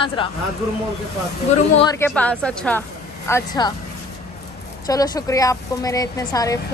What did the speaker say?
हाँ, गुरमोहर के पास। गुरमोहर के पास, अच्छा अच्छा, चलो शुक्रिया आपको मेरे इतने सारे।